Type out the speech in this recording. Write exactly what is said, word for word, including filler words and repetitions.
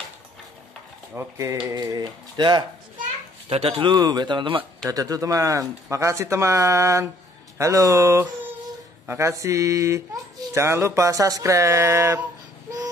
Oke, dah. Dadah dulu buat teman-teman. Dadah dulu teman. Makasih teman. Halo. Makasih. Jangan lupa subscribe.